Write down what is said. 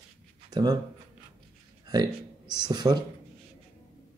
تمام، هي 0.